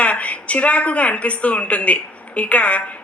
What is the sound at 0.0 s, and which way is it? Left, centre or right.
A woman's voice, left.